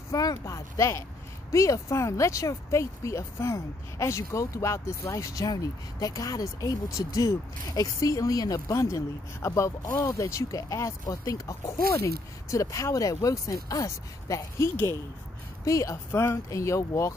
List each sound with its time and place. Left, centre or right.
0.1 s speech: left